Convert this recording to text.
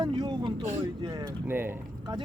유혹은 또 이제 네.